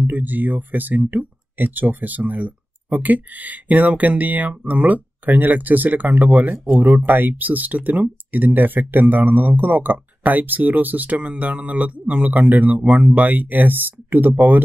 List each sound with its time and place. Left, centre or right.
0.0 s speech: right